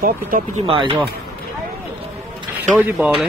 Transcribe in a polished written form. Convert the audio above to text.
Top, top demais, ó. Show de bola, hein?